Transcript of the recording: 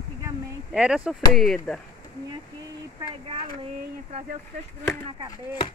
Antigamente era sofrida. Tinha que ir pegar lenha, trazer os cestos de lenha na cabeça.